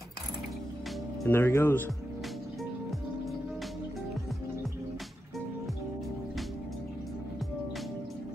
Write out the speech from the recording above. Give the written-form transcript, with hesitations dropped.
And there he goes.